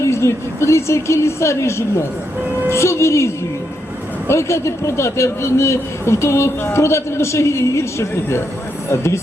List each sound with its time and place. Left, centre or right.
0.0 s a woman's voice: left